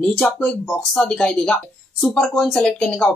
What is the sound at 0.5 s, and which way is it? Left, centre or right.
Speech, centre.